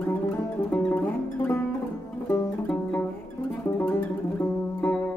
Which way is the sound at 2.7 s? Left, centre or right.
Centre.